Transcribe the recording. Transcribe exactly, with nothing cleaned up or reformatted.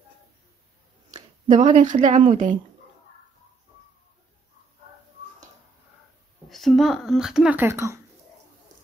دابا غادي نخلي عمودين ثم نخدم عقيقة.